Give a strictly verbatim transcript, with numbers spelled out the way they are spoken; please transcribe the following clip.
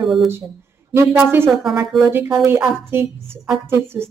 Revolution. New classes of pharmacologically active, active substances.